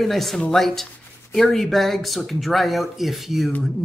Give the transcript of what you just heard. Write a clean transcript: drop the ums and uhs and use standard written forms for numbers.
Nice and light, airy bag so it can dry out if you